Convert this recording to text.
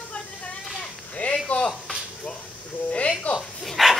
えいこ。えいこ。